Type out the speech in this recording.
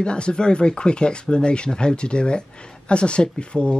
That's a very, very quick explanation of how to do it. As I said before,